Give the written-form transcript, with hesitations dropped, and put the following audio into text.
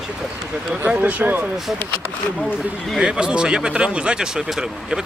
Послушай, я підтримую, знаєте, що я підтримую? Я